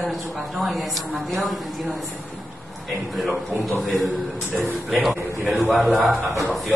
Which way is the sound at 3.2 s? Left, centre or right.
Centre.